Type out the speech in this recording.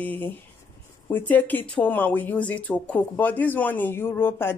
We take it home and we use it to cook. But this one in Europe, I